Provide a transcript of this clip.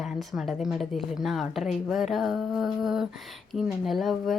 Dance ಮಾಡೋದೇ ಮಾಡೋದಿಲ್ಲ. ನಾ ಡ್ರೈವರ, ನೀ ನನ್ನ ಲವ್ವರ.